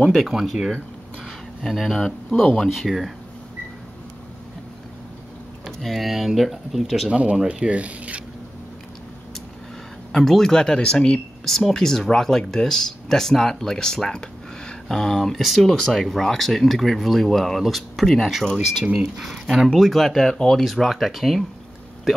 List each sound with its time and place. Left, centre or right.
0.0 s speech: centre
0.3 s speech: centre
1.2 s a sound: centre
2.0 s speech: centre
5.7 s speech: centre
7.1 s speech: right
10.1 s speech: centre
11.4 s speech: centre